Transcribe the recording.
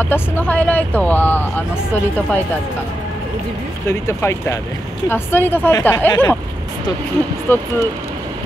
私のハイライトはストリートファイターズかな。ストリートファイターで。あ、ストリートファイター。え、でもスト2。スト2。